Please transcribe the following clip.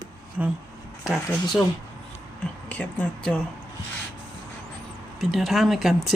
เอาค่ะท่านผู้ชม แคปหน้าจอ เป็นแนวทางในการ